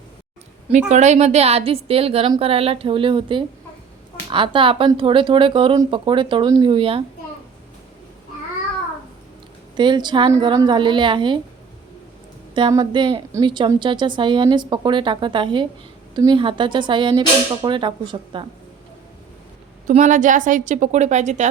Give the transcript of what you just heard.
मी कढईमध्ये आधीच तेल गरम करायला ठेवले होते. आता आपण थोडे थोडे करून पकोडे तळून घेऊया. तेल छान गरम झालेले आहे. त्यामध्ये मी चमच्याच्या साहाय्यानेच पकोडे टाकत आहे. तुम्ही हाताच्या साहाय्याने पण पकोडे टाकू शकता. तुम्हाला ज्या साईजचे पकोडे पाहिजे त्या.